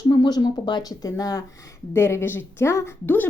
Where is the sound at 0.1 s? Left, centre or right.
Left.